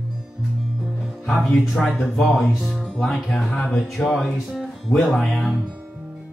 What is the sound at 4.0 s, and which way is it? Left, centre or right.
Speech, left.